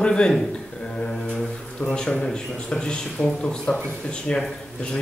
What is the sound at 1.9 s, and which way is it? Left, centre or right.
A man's voice, centre.